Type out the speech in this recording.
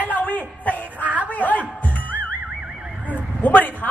เราวี สี่ขาพี่ เฮ้ย กูไม่ได้ถาม